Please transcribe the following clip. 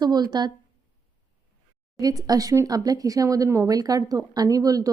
बोलतात. लगेच अश्विन आपल्या खिशामधून मोबाईल काढतो आणि बोलतो.